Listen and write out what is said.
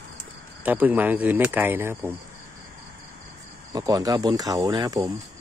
ถ้าผึ้งมากลางคืนไม่ไกลนะครับผม เมื่อก่อนก็บนเขานะครับผม